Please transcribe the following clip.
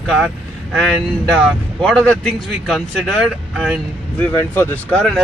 Car and what are the things we considered and we went for this car and